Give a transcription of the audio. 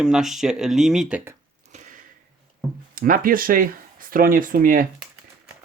18 limitek. Na pierwszej stronie w sumie